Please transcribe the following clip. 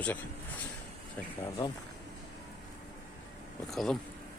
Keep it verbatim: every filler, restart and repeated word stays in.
Olacak. Tekrardan bakalım.